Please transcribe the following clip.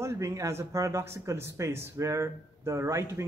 Evolving as a paradoxical space where the right wing